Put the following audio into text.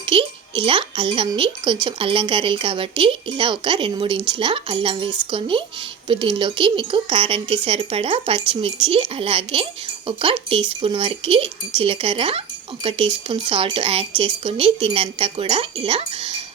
ఇలా అల్లంని కొంచెం అల్లం గారెలు కాబట్టి ఇలా ఒక 2-3 ఇంచుల అల్లం వేసుకొని ఇప్పుడు దీనిలోకి మీకు కారానికి సరిపడా పచ్చిమిర్చి, అలాగే ఒక టీ స్పూన్ వరకు జీలకర్ర, ఒక tea spoon salt add చేసుకొని దీన్నంతా కూడా ఇలా.